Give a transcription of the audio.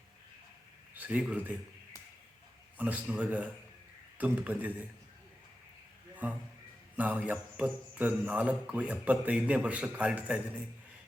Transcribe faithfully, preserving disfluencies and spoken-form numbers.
ಶ್ರೀ ಗುರುದೇವ್ ಮನಸ್ಸಿನೊಳಗೆ ತುಂಬಿ ಬಂದಿದೆ. ಹಾಂ, ನಾನು ಎಪ್ಪತ್ತ ನಾಲ್ಕು ಎಪ್ಪತ್ತೈದನೇ ವರ್ಷ ಕಾಲಿಡ್ತಾ ಇದ್ದೀನಿ.